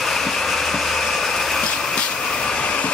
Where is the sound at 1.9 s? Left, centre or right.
Left.